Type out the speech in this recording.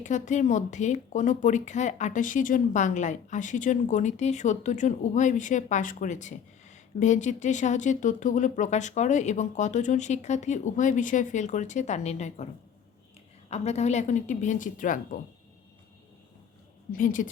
শিক্ষার্থীর মধ্যে কোনো পরীক্ষায় 88 জন বাংলায়, 80 জন গণিতে, 70 জন উভয় বিষয়ে পাশ করেছে। ভেনচিত্রের সাহায্যে তথ্যগুলো প্রকাশ করো এবং কতজন শিক্ষার্থী উভয় বিষয়ে ফেল করেছে তা নির্ণয় করো। আমরা তাহলে এখন একটি ভেনচিত্র আঁকব। ভেনচিত্র।